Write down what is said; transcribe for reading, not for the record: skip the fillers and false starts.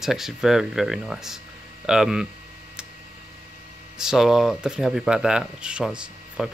Text is very, very nice. So definitely happy about that. I'll just try and focus.